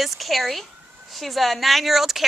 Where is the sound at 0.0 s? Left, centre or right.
Centre.